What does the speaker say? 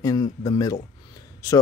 in the middle. So